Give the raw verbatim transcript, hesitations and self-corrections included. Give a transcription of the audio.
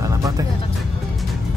Apa teh?